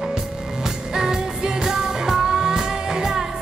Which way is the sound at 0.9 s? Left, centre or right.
Centre.